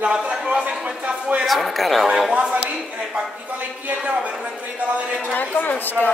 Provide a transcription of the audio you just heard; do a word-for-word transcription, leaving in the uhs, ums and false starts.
La otra cueva se encuentra afuera. ¿Es una cara o...? Vamos a salir en el banquito a la izquierda, va a haber una entradita a la derecha. No es como.